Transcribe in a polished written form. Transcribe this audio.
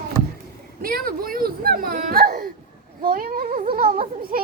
Miran'ın boyu uzun ama. Boyumun uzun olması bir şey.